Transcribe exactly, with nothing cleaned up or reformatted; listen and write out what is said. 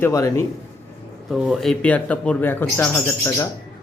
পারেনি। তো এই পেয়ারটা পড়বে এখন চার হাজার টাকা।